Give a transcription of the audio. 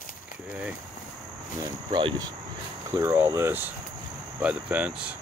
Okay, and then probably just clear all this by the fence.